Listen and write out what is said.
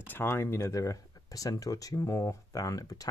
Time, you know, they're a percent or two more than a Britannia.